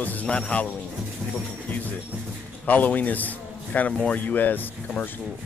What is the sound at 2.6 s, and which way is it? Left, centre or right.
A man's voice, left.